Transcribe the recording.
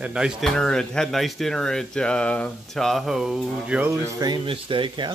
Had nice dinner at Tahoe Joe's Famous Steakhouse.